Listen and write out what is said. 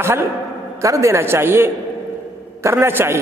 हल कर देना चाहिए, करना चाहिए।